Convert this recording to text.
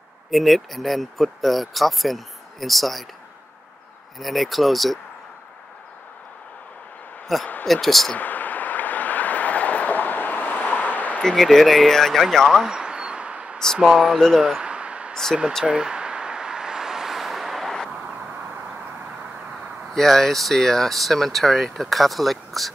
In it and then put the coffin inside and then they close it. Huh, interesting. Cái nghĩa địa này nhỏ nhỏ, small little cemetery. Yeah, it's the cemetery, the Catholics.